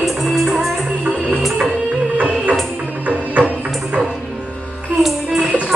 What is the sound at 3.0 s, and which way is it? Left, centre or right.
Music, right.